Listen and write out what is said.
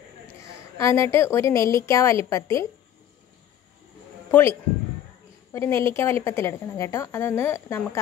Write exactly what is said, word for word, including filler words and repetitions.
എന്നിട്ട് ഒരു നെല്ലിക്ക വലിപ്പത്തിൽ പുളി, ഒരു നെല്ലിക്ക വലിപ്പത്തിലെടുക്കണം കേട്ടോ. അതൊന്ന് നമുക്ക്.